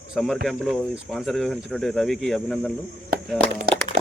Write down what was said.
Summer క్యాంపులో స్పాన్సర్గా వహించినటువంటి రవికి అభినందనలు.